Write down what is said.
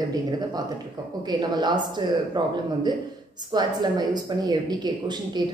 அப்படிங்கிறத பார்த்துட்ருக்கோம். ஓகே, நம்ம லாஸ்ட் ப்ராப்ளம் வந்து squads lemma use பண்ணி எப்படி கொஷின் கேட்டு.